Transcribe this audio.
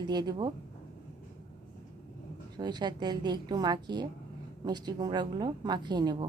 দিয়ে দিব। সরিষার তেল দিয়ে একটু মাখিয়ে মিষ্টি কুমড়াগুলো মাখিয়ে নেব।